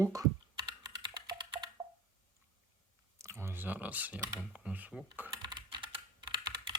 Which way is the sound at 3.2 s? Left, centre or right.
Right.